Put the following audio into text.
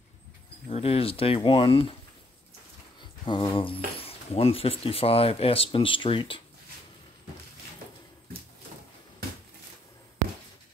Here it is, day one of 155 Aspen Street.